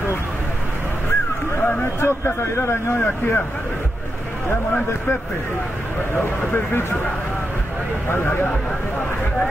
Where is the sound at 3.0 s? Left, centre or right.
Left.